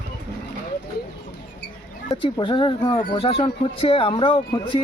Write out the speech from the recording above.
প্রশাসন খুঁজছে, আমরাও খুঁজছি।